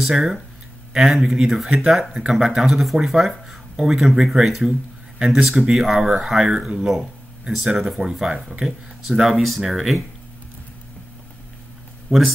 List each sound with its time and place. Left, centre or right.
0.0 s speech: centre
8.0 s speech: centre
9.4 s speech: centre
12.1 s speech: centre